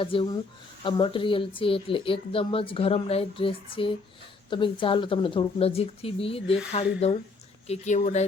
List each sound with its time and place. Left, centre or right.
0.0 s speech: centre